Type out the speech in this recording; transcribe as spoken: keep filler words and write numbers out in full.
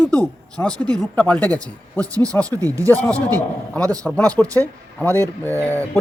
কিন্তু সংস্কৃতির রূপটা পাল্টে গেছে। পশ্চিমী সংস্কৃতি, ডিজে সংস্কৃতি আমাদের সর্বনাশ করছে, আমাদের।